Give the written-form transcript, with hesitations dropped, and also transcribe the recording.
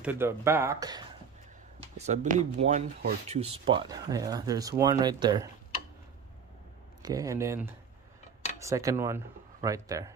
To the back, it's I believe one or two spot. Yeah, there's one right there. Okay, and then second one right there.